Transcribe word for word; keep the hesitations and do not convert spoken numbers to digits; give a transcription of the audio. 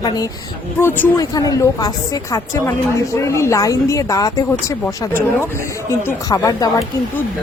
মানে প্রচুর এখানে লোক আসছে, খাচ্ছে, মানে লিটারেলি লাইন দিয়ে দাঁড়াতে হচ্ছে বসার জন্য। কিন্তু খাবার দাবার কিন্তু।